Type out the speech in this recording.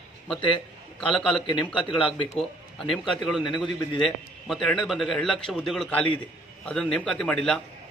ಮತ್ತು ಕಾಲಕಾಲಕ್ಕೆ ನೇಮಕಾತಿಗಳಾಗಬೇಕು. ಆ ನೇಮಕಾತಿಗಳು ನೆನೆಗುದಿಗೆ ಬಿದ್ದಿದೆ. ಮತ್ತು ಎರಡನೇದು ಬಂದಾಗ 2 ಲಕ್ಷ ಹುದ್ದೆಗಳು ಖಾಲಿ ಇದೆ, ಅದನ್ನು ನೇಮಕಾತಿ ಮಾಡಿಲ್ಲ.